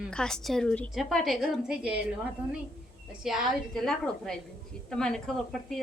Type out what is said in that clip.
ખાસ જરૂરી. ઝપાટે ગરમ થઈ જાય એટલે વાંધો નહીં. પછી આવી રીતે લાકડો ભરાઈ દે, તમને ખબર પડતી.